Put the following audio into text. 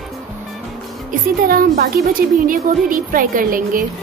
इसी तरह हम बाकी बची भिंडियों को भी डीप फ्राई कर लेंगे।